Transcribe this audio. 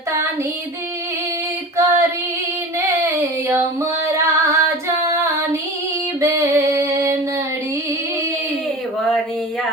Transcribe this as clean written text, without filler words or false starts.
દીકરીને યમરાજાની બેનડી. વરિયા.